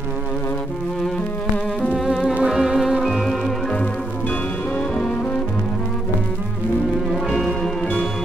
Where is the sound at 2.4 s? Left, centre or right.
Centre.